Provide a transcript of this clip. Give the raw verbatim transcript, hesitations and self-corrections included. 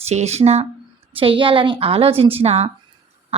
చేసినా, చెయ్యాలని ఆలోచించినా.